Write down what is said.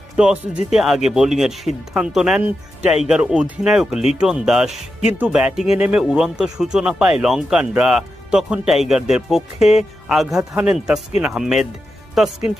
Toss জিতে আগে বোলিংয়ের সিদ্ধান্ত নেন টাইগার অধিনায়ক লিটন দাস। কিন্তু ব্যাটিংয়ে নেমে উড়ন্ত সূচনা পায় লঙ্কানরা। তখন টাইগারদের পক্ষে আঘাত হানেন তাসকিন আহমেদ। তাসকিনকে।